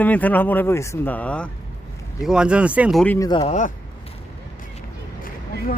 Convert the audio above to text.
배드민턴을 한번 해보겠습니다. 이거 완전 생 돌입니다.